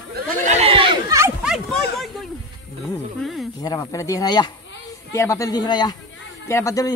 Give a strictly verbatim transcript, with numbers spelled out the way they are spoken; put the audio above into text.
Ay, ay, voy, voy, voy. Piedra, papel, tijera, ya. Piedra, papel, tijera, ya. Piedra, papel,